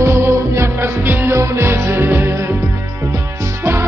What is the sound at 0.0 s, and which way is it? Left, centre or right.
Music, right.